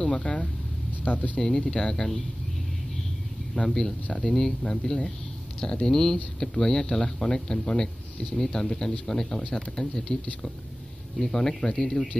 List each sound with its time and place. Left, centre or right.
0.0 s speech: left
1.0 s speech: left
1.4 s speech: centre
3.6 s speech: centre
11.1 s speech: centre